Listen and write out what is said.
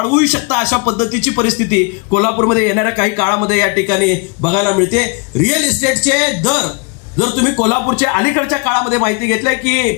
वाढवू शकता अशा पद्धतीची परिस्थिती कोल्हापूरमध्ये येणाऱ्या काही काळामध्ये या ठिकाणी बघायला मिळते. रिअल इस्टेटचे दर जर तुम्ही कोल्हापूरच्या अलीकडच्या काळामध्ये माहिती घेतली की.